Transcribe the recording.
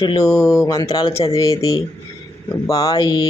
మంత్రాలు చదివేది బాయి.